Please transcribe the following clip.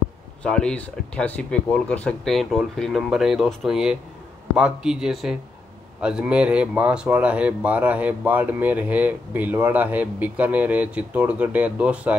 40 88 पे कॉल कर सकते हैं। Toll free number है दोस्तों ये। बाकी जैसे अजमेर है, बांसवाड़ा है, बारा है, बाड़मेर है, भीलवाड़ा है, बीकानेर है, चित्तौड़गढ़ है, दौसा।